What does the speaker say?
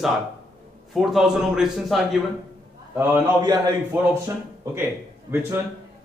R. 4000 ohm resistance are given. Now we are having four options. Okay, which one?